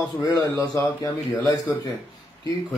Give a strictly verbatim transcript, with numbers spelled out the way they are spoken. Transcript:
असो वेळ आयिल्लो आसा की आमी रियलायज करचें की.